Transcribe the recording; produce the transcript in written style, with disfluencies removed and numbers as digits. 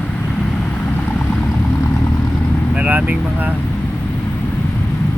Maraming mga